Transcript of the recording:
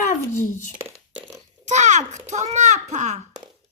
Sprawdzić. Tak, to mapa.